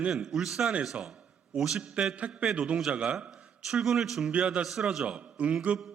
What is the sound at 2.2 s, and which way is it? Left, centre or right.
A man's voice, right.